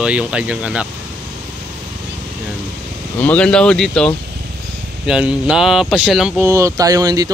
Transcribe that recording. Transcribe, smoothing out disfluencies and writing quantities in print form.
Yung kanyang anak. Yan. Ang maganda ho dito, yan, napasyal lang po tayo ngayon dito.